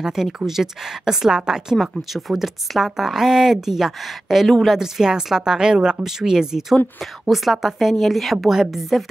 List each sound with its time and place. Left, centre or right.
0.0 s a woman's voice: centre
2.0 s a woman's voice: centre